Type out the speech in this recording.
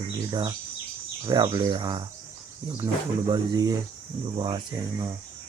લીધા. હવે આપણે આ યજ્ઞકુંડ બાજુ જઈએ. જો આ છે એનો.